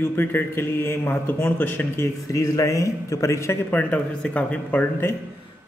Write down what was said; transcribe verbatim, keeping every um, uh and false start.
UP TET के लिए महत्वपूर्ण क्वेश्चन की एक सीरीज़ लाए हैं जो परीक्षा के point of view से काफ़ी इंपॉर्टेंट है।